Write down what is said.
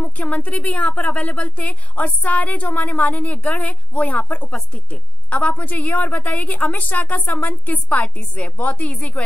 मुख्यमंत्री भी यहाँ पर अवेलेबल थे और सारे जो हमारे माननीय गण हैं वो यहाँ पर उपस्थित थे। अब आप मुझे ये और बताइए कि अमित शाह का संबंध किस पार्टी से है? बहुत ही इजी।